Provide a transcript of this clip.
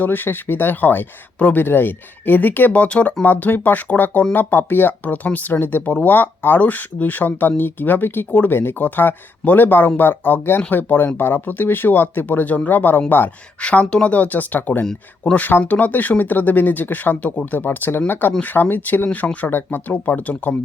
শেষ বিদায় হয় প্রবীর রায়ের। এদিকে বছর মাধ্যমিক পাশ করা কন্যা পাপিয়া প্রথম শ্রেণীতে পড়ুয়া আরুষ দুই সন্তান নিয়ে কিভাবে কি করবেন এ কথা বলে বারংবার অজ্ঞান হয়ে পড়েন। পাড়া প্রতিবেশী ও আত্মীয় পরিজনরা বারংবার সান্ত্বনা দেওয়ার চেষ্টা করেন। কোনো সান্ত্বনাতেই সুমিত্রা দেবী নিজেকে শান্ত করতে পারছিলেন না, কারণ স্বামী ছিলেন সংসারের একমাত্র উপার্জনক্ষম।